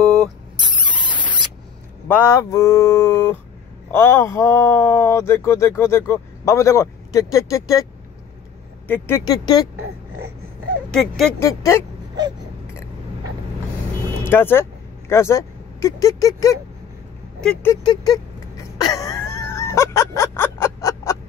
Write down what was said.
बाबू, ओहो देखो देखो देखो बाबू देखो, kick kick kick kick kick kick kick kick kick kick kick kick, कैसे कैसे kick kick kick kick kick kick kick kick.